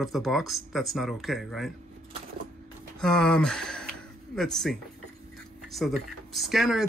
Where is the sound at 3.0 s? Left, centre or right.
Centre.